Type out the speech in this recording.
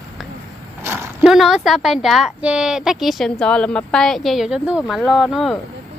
Nó sao bên đã chê ta kỹ sân gió là mà bay chê vô trong tu mà lo nó.